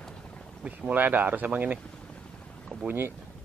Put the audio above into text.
Wih, mulai ada arus emang ini. Kok bunyi?